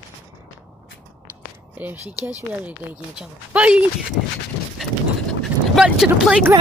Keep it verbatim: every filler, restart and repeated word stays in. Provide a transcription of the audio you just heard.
And if she catch me, I'm just gonna get in trouble. Bye! Run to the playground!